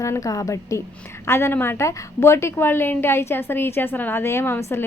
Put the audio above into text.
కాబట్టి అదనమాట. బోటిక్ వాళ్ళు ఏంటి అవి చేస్తారు ఇవి చేస్తారు అదేం అవసరం లేదు.